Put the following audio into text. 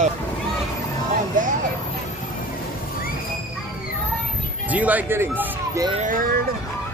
Do you like getting scared?